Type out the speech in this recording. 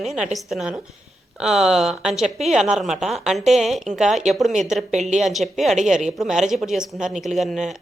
నటిస్తున్నాను అని చెప్పి అన్నారనమాట. అంటే ఇంకా ఎప్పుడు మీ ఇద్దరు పెళ్ళి అని చెప్పి అడిగారు. ఎప్పుడు మ్యారేజ్ ఎప్పుడు చేసుకుంటున్నారు నిఖిల్ గారిని?